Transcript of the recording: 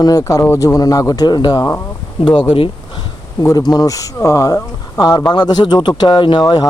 কারো জীবনে না ঘটে, এটা দোয়া করি। গরিব মানুষ। আর বাংলাদেশের যৌতুকটা নেওয়াই।